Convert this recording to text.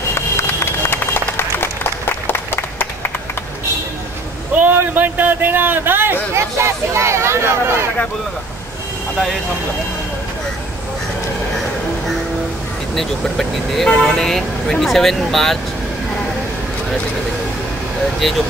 कोण म्हणतं देणार नाही? काय बोलू नका आता, हे संपलं. जितने झोपड़पट्टी थे, उन्होंने 27 मार्च, मराठीमध्ये जे.